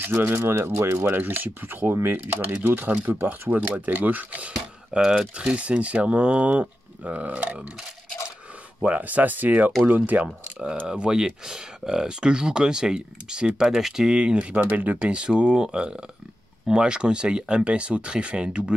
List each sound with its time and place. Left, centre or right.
0.1 s speech: right
4.9 s speech: centre
8.8 s speech: right
10.2 s speech: right
14.1 s speech: right